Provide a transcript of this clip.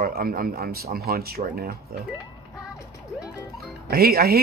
I'm hunched right now though. I hate.